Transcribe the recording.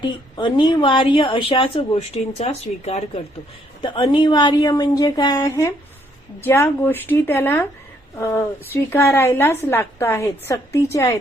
अनिवार्य अशाच गोष्टींचा स्वीकार करतो. तर अनिवार्य म्हणजे काय आहे? ज्या गोष्टी त्याला स्वीकारायलाच लागत आहेत, सक्तीच्या आहेत.